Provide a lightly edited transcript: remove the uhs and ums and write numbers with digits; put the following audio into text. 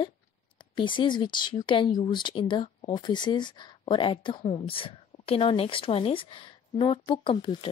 PCs which you can use in the offices or at the homes. Okay, now next one is notebook computer.